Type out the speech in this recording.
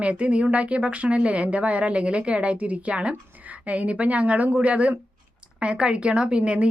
നീ ഉണ്ടാക്കിയ ഭക്ഷണമല്ലേ, എൻ്റെ വയറല്ലെങ്കിൽ കേടായിട്ടിരിക്കുകയാണ്, ഇനിയിപ്പം ഞങ്ങളും കൂടി അത് കഴിക്കണോ, പിന്നെ.